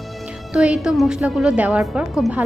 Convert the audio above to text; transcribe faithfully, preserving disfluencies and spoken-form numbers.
তো এই তো মশলাগুলো দেওয়ার পর খুব ভালো।